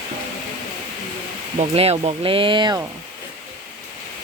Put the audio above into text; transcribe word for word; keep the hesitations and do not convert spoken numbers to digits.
บอกแล้วบอกแล้ว